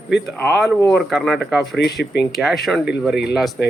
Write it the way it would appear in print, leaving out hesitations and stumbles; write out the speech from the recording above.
With all over Karnataka free shipping, cash on delivery ಇಲ್ಲ ಸ್ನೇಹಿತರೆ.